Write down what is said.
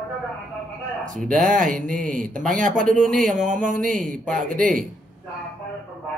Sudah ini. Tembangnya apa dulu nih ngomong-ngomong nih, Pak Gede?